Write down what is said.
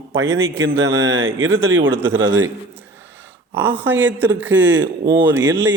பயணிக்கின்றன என்று தெளிவுபடுத்துகிறது. ஆகாயத்திற்கு ஓர் எல்லை.